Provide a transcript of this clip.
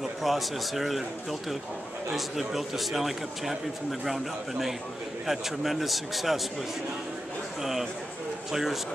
A process there that basically built the Stanley Cup champion from the ground up, and they had tremendous success with players.